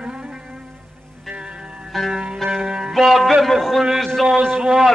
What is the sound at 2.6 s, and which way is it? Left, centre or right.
Music, right.